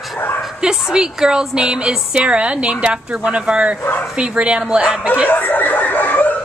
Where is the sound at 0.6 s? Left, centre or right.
Centre.